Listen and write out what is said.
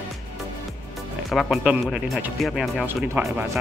Đấy, các bác quan tâm có thể liên hệ trực tiếp em theo số điện thoại và.